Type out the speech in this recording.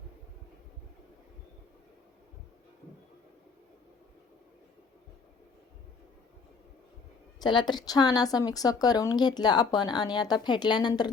चला तर छान असं मिक्स करून घेतलं आपण आणि आता फेटल्यानंतर.